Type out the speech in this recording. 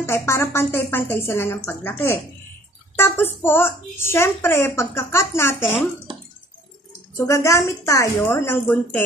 Para pantay-pantay sila ng paglaki. Tapos po, syempre, pagka-cut natin, so gagamit tayo ng gunting.